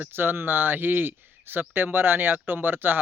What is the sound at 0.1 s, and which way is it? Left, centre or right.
Speech, right.